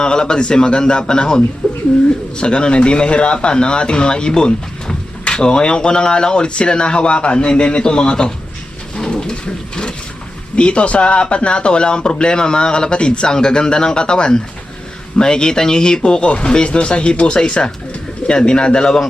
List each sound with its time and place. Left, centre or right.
0.0 s a man's voice: left
1.6 s bird: left
2.4 s speech: left
10.5 s a man's voice: left
16.2 s a man's voice: left